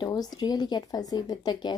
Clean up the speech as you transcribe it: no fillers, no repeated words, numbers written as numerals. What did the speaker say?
Toes really get fuzzy with the guests.